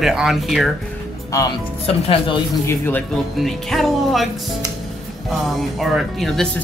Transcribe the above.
It on here. Sometimes they'll even give you like little mini catalogs, or, you know, this is